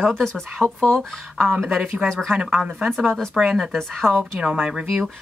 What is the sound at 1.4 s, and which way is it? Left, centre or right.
Speech, centre.